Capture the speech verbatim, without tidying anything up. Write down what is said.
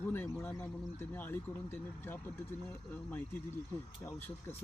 नये मुळांना म्हणून त्यांनी आळी करून त्यांनी ज्या पद्धतीनं अ, माहिती दिली की औषध कसं.